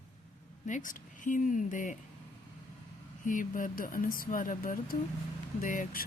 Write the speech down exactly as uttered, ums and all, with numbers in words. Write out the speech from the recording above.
Next ಹಿಂದೆ, ಹಿ ಬರೆದು ಅನುಸ್ವಾರ ಬರೆದು ದೇ ಅಕ್ಷರ.